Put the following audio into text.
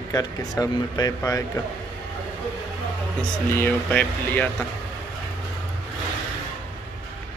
करके सब में पाइप आएगा, इसलिए वो पाइप लिया था।